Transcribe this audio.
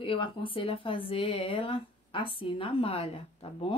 Eu aconselho a fazer ela assim, na malha, tá bom?